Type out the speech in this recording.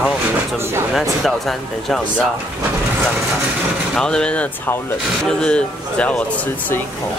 然后我们在吃早餐，等一下我们就要上山。然后这边真的超冷，就是只要我吃一口。